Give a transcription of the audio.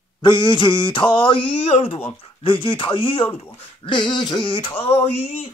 レジタイアルドアン、レジタイアルドアン、レジタイ。